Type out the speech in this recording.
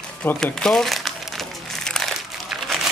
Protector.